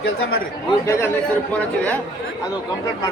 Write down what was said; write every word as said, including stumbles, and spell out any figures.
ಕೆಲಸ ಮಾಡ್ರಿ, ಇವ್ರ ಕೈಲಿ ಅಲ್ಲಿ ಸರಿ ಫೋನ್ ಹಚ್ಚಿದೆ, ಅದು ಕಂಪ್ಲೀಟ್.